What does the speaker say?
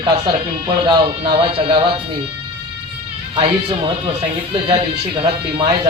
कासार पिंपळगाव नावाच्या गावात मी आईचं महत्व सांगितलं. ज्या दिवशी घरातली माय.